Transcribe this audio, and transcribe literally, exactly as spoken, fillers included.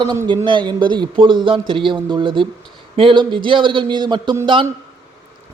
என்ன என்பது இப்பொழுதுதான் தெரிய வந்துள்ளது. மேலும் விஜய் அவர்கள் மீது மட்டும்தான்.